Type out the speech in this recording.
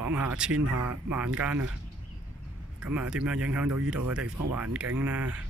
廈千廈萬間啊，咁啊點樣影響到呢度嘅地方環境呢？